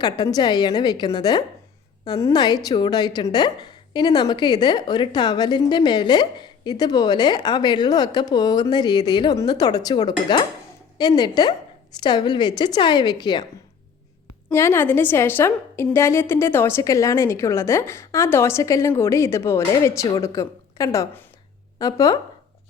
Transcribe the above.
കട്ടൻ ചായയാണ് വെക്കുന്നത്. നന്നായി ചൂടായിട്ടുണ്ട്. ഇനി നമുക്ക് ഇത് ഒരു ടവലിന്റെ മേലെ ഇതുപോലെ ആ വെള്ളമൊക്കെ പോകുന്ന രീതിയിൽ ഒന്ന് തുടച്ചു കൊടുക്കുക. എന്നിട്ട് സ്റ്റവിൽ വെച്ച് ചായ വെക്കുക. ഞാൻ അതിന് ശേഷം ഇൻഡാലിയത്തിന്റെ ദോശക്കല്ലാണ് എനിക്കുള്ളത്. ആ ദോശക്കല്ലും കൂടി ഇതുപോലെ വെച്ച് കൊടുക്കും. കണ്ടോ? അപ്പോൾ